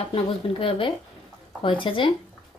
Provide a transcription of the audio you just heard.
আপনারা বুঝবেন কীভাবে হয়েছে যে।